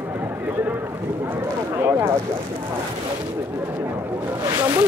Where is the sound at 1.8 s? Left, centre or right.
Right.